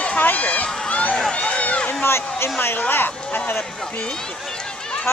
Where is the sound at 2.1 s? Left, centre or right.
Left.